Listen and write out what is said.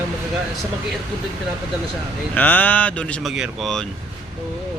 Sa mag-aircon din pinapadala sa akin. Ah, doon din sa mag-aircon. Oo.